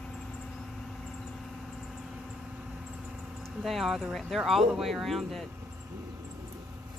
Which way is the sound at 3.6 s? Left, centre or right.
Centre.